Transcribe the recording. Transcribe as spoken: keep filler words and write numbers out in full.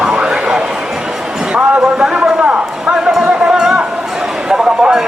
கொஞ்சம் தள்ளி போடுமா. இந்த பக்கம் போறாங்க, இந்த பக்கம் போறாங்க.